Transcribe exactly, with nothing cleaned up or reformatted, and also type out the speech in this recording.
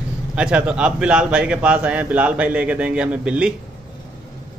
अच्छा, तो अब बिलाल भाई के पास आए हैं, बिलाल भाई लेके देंगे हमें बिल्ली।